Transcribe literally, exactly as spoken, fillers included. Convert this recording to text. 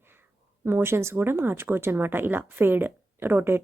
Motions కూడా మార్చుకోవచ్చు అనమాట. ఇలా ఫేడ్, రొటేట్.